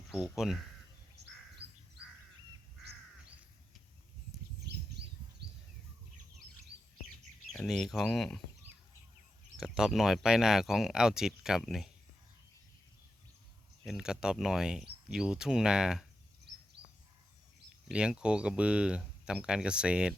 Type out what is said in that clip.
ผู้คน อันนี้ของกระต๊อบน้อยปลายนาของอาวทิดครับนี่ เป็นกระต๊อบน้อยอยู่ทุ่งนา เลี้ยงโคกระบือ ทำการเกษตร